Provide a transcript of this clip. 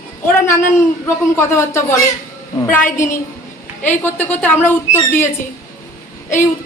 ওরা নানান রকম কথাবার্তা বলে প্রায় দিনই। এই করতে করতে আমরা উত্তর দিয়েছি। এই।